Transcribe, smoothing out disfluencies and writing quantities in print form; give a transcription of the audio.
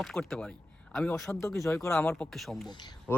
করতে পারি। আমি অসাধ্যকে জয় করা আমার পক্ষে সম্ভব।